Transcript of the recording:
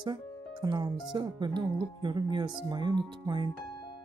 Kanalımıza abone olup yorum yazmayı unutmayın.